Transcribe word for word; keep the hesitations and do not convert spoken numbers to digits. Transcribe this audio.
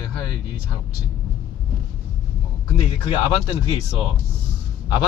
할 일이 잘 없지. 어, 근데 이제 그게 아반떼는 그게 있어. 아반.